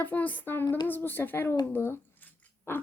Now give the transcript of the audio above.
Telefon standımız bu sefer oldu.